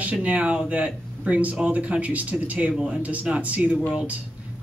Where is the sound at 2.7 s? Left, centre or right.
Centre.